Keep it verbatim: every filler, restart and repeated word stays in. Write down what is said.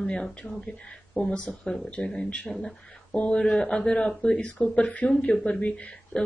आप चाहोगे वो मुसख्खर हो जाएगा इंशाल्लाह। और अगर आप इसको परफ्यूम के ऊपर भी।